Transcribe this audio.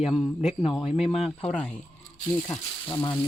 ยมเล็กน้อยไม่มากเท่าไหร่ นี่ค่ะ ประมาณ